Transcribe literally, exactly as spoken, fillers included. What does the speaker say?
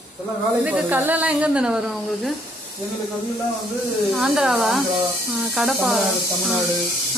எல்லாம் வேலை. இதுக்கு கல்லெல்லாம் எங்க இருந்து வரும் உங்களுக்கு? எங்களுக்கு கல்லெல்லாம் வந்து ஆந்திராவா? ஆந்திரா, ஆ, கடப்பா, தமிழ்நாடு. தமிழ்நாடு.